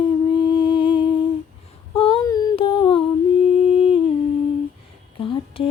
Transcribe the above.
প্রেমে অন্ধ আমি কাটে।